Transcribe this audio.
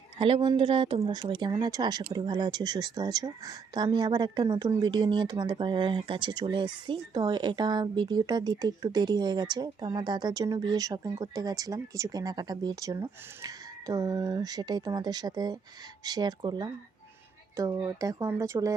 Hello বন্ধুরা, তোমরা সবাই কেমন আছো? আশা করি ভালো আছো, সুস্থ আছো। তো আমি আবার একটা নতুন ভিডিও নিয়ে তোমাদের কাছে চলে এসেছি। তো এটা ভিডিওটা দিতে একটু দেরি হয়ে গেছে। তো আমার দাদার জন্য বিয়ের শপিং করতে গেছিলাম, কিছু কেনাকাটা বিয়ের জন্য, তো সেটাই তোমাদের সাথে শেয়ার করলাম। তো দেখো আমরা চলে